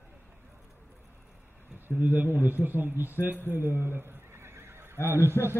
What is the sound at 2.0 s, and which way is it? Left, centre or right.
Speech, right.